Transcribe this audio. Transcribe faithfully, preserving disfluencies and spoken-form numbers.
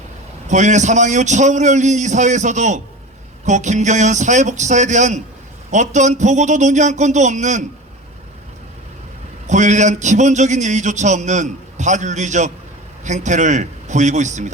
고인의 사망 이후 처음으로 열린 이사회에서도 고 김경현 사회복지사에 대한 어떠한 보고도 논의 한 건도 없는, 고인에 대한 기본적인 예의조차 없는 반윤리적 행태를 보이고 있습니다.